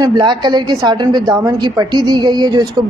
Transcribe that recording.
Black colour के satin पे दामन की पट्टी दी गई है जो इसको।